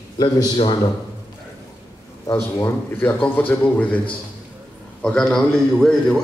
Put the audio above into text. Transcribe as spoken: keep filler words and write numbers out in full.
Let me see your hand up. That's one. If you are comfortable with it. Oga, na only you where you dey.